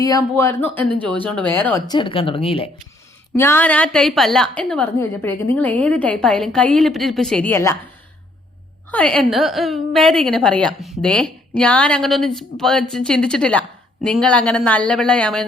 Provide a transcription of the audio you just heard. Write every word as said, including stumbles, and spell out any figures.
ചെയ്യാൻ പോവായിരുന്നു എന്നും ചോദിച്ചുകൊണ്ട് വേറെ ഒച്ച എടുക്കാൻ തുടങ്ങിയില്ലേ. ഞാൻ ആ ടൈപ്പ് അല്ല എന്ന് പറഞ്ഞു കഴിഞ്ഞപ്പോഴേക്കും നിങ്ങൾ ഏത് ടൈപ്പായാലും കയ്യിൽ ഇരിപ്പ് ശരിയല്ല എന്ന് വേദ ഇങ്ങനെ പറയാം. ദേ, ഞാൻ അങ്ങനെ ഒന്നും ചിന്തിച്ചിട്ടില്ല. നിങ്ങൾ അങ്ങനെ നല്ല പിള്ളയാമെന്ന്.